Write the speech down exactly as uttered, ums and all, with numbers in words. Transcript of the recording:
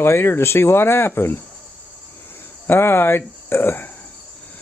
Later to see what happened. All right. Uh,